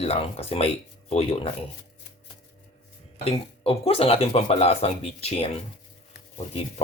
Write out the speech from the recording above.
Lang kasi may tuyo na eh. Of course, ang ating pampalasang bitchin. O diba?